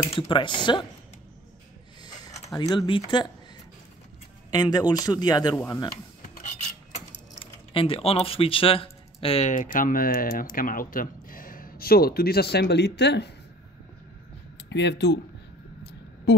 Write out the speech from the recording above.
To press a little bit, and also the other one, and the on-off switch come out. So to disassemble it, you have to pull.